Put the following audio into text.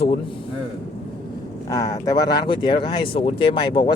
0 เออ แต่ว่าร้านก๋วยเตี๋ยวก็ให้0เจ๊ใหม่บอกว่า